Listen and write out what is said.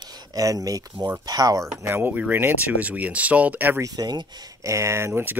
and make more power. Now what we ran into is we installed everything and went to go